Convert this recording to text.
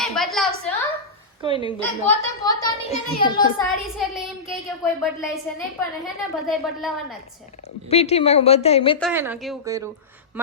બદલાવશે હો. કોઈ નહીં બદલાવ. પોતે પોતાની હે ને યલો સાડી છે એટલે એમ કહે કે કોઈ બદલાય છે નહીં, પણ હે ને બધાય બદલાવાના જ છે. પીઠીમાં બધાય. મેં તો હે ને કેવું કર્યું.